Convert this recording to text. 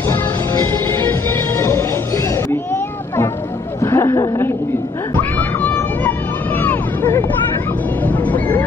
우리 차룡이 우리.